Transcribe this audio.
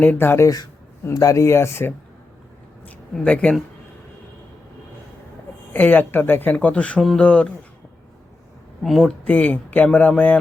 ধারে দাঁড়িয়ে আছে। দেখেন এই একটা, দেখেন কত সুন্দর মূর্তি, ক্যামেরাম্যান।